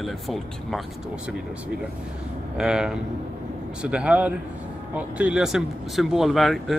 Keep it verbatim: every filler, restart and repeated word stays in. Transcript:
Eller folkmakt och så vidare och så vidare. Så det här, ja, tydliga symbolvärden.